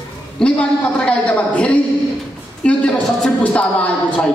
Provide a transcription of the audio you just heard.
नेपाली पत्रकारितामा धेरै योग्य र सक्षम पुस्ताहरू आएको छैन।